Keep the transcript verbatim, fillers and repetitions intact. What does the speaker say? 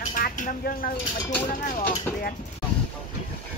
បាទខ្ញុំយើងនៅមកជួហ្នឹងណាបងរៀន។